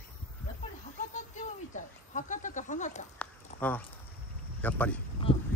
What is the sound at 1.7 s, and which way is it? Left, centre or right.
Sheep, left.